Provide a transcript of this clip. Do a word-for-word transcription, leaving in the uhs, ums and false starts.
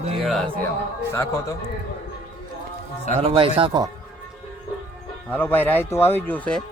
કેળા છે આમ. શાખો તો. હાલો ભાઈ, શાખો. હાલો ભાઈ, રાયતું આવી ગયું છે.